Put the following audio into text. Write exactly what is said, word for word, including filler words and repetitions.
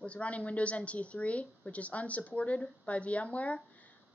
With running Windows N T three, which is unsupported by VMware.